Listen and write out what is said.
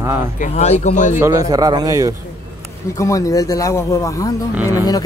Ajá, y como el, solo encerraron ellos. Y como el nivel del agua fue bajando, me imagino que.